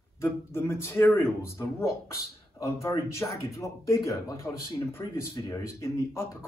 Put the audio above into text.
The materials, the rocks, are very jagged, a lot bigger, like I'd have seen in previous videos, in the upper